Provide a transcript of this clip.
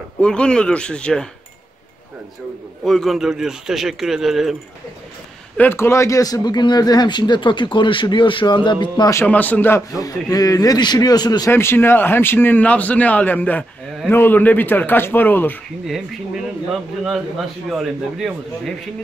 Uygun mudur sizce? Bence uygun. Uygundur diyorsunuz. Teşekkür ederim. Evet, kolay gelsin. Bugünlerde Hemşin'de TOKİ konuşuluyor. Şu anda bitme aşamasında. Ne düşünüyorsunuz? Hemşin'in nabzı ne alemde? Ne olur, ne biter, kaç para olur? Şimdi Hemşinli'nin nabzı nasıl bir alemde biliyor musun? Hemşinli.